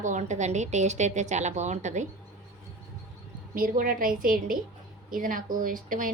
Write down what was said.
బాగుంటుందండి, టేస్ట్ అయితే చాలా బాగుంటుంది. మీరు కూడా ట్రై చేయండి. ఇది నాకు ఇష్టమైన.